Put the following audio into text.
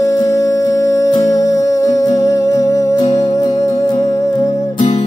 (no speech)